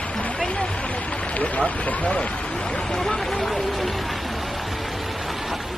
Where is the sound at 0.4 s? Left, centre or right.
Left.